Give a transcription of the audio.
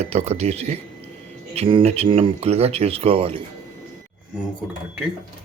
తొక్క తీసి చిన్న చిన్న ముక్కలుగా చేసుకోవాలి. మూకుడు పెట్టి.